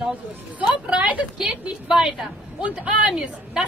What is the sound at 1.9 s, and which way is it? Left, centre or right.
A woman's voice, centre.